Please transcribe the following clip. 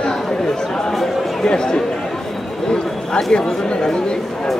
আগে।